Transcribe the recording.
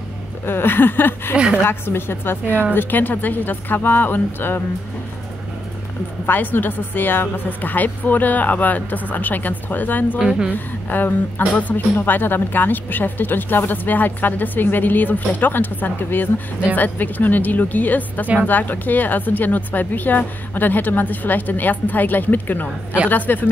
Da fragst du mich jetzt was. Ja. Also ich kenne tatsächlich das Cover und weiß nur, dass es sehr, was heißt gehypt wurde, aber dass es anscheinend ganz toll sein soll. Ansonsten habe ich mich noch weiter damit gar nicht beschäftigt und ich glaube, das wäre halt gerade deswegen wäre die Lesung vielleicht doch interessant gewesen, wenn es halt wirklich nur eine Dilogie ist, dass man sagt, okay, es sind ja nur zwei Bücher und dann hätte man sich vielleicht den ersten Teil gleich mitgenommen. Also das wäre für